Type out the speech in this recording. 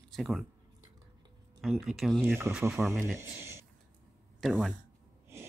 Second one. I can only record for 4 minutes. Third one.